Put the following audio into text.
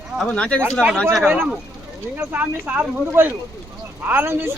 Lingaswamy sir ముందు పోయిరు. వాళ్ళని చూసి.